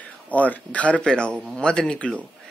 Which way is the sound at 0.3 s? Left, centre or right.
Left.